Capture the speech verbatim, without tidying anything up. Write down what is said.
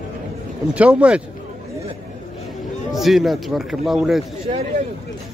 متومات زينة تبارك الله ولاد.